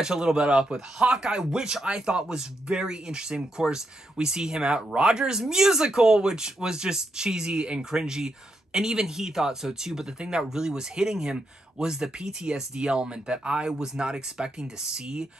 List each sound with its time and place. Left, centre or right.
0.0 s speech: centre